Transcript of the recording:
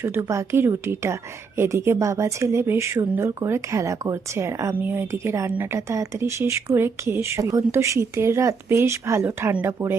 শুধু বাকি রুটিটা। এদিকে বাবা ছেলে বেশ সুন্দর করে খেলা করছে, আর আমিও এদিকে রান্নাটা তাড়াতাড়ি শেষ করে খেয়ে। এখন তো শীতের রাত, বেশ ভালো ঠান্ডা পড়ে।